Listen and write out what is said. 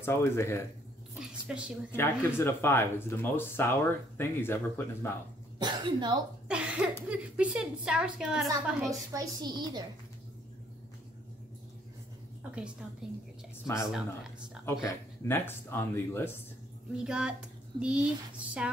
It's always a hit. Especially with Jack gives it a 5. It's the most sour thing he's ever put in his mouth. Nope. We said sour scale out of 5. It's not the most spicy either. Okay, stop being your Jack. Smile and nod. Stop. Okay, next on the list. We got the sour.